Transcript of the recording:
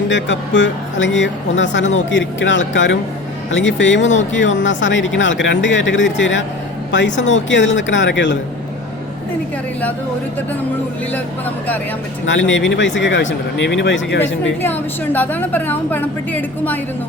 Cup അല്ലെങ്കിൽ ഒന്നാം സ്ഥാനം നോക്കി ഇരിക്കുന്ന ആൾക്കാരും അല്ലെങ്കിൽ ഫെയിം നോക്കി ഒന്നാം സ്ഥാനം ഇരിക്കുന്ന ആൾക്കാർ, രണ്ട് കാറ്റഗറി തിരിച്ചു കഴിഞ്ഞാൽ പൈസ നോക്കി അതിൽ നിൽക്കുന്ന ആരൊക്കെ ഉള്ളത്? എനിക്കറിയില്ല, അത് ഓരോരുത്തരുടെ നമ്മൾ ഉള്ളിൽ ഇപ്പൊ നമുക്ക് അറിയാൻ പറ്റും. എന്നാലും നെവിന് പൈസക്കൊക്കെ ആവശ്യമുണ്ടല്ലോ. നെവിന് പൈസയ്ക്ക് ആവശ്യമുണ്ട്. ഡെഫിനറ്റ്ലി ആവശ്യമുണ്ട്. അതാണ് പറഞ്ഞത്, അവൻ പണപ്പെട്ടി എടുക്കുമായിരുന്നു.